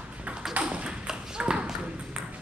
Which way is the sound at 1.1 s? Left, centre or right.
Centre.